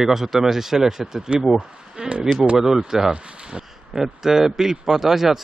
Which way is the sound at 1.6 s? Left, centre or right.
Centre.